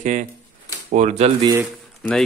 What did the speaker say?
और जल्दी एक नई।